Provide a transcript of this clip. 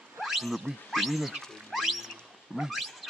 Lebih, lebih, lebih.